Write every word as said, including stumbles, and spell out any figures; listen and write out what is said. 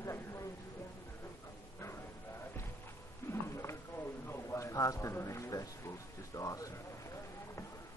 Pasta and mixed vegetables, just awesome.